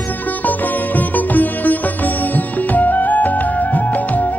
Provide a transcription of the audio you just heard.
(no speech)